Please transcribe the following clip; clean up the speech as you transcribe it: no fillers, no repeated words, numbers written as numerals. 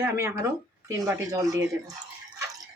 আমি আরও 3 বাটি জল দিয়ে দেব।